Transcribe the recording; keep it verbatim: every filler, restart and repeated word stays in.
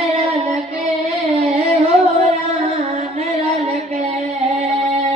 रल के, होरां रल के।